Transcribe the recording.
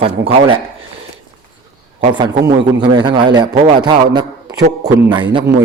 ฝันของเขาแหละ ความฝันของมวยกุนขแมร์ทั้งหลายแหละ เพราะว่าถ้านักชกคนไหนนักมวย